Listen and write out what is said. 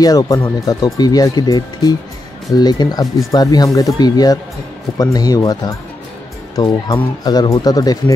Open होने का, तो PVR की डेट थी, लेकिन अब इस बार भी हम गए तो PVR open नहीं हुआ था। तो हम अगर होता तो डेफिनेटली।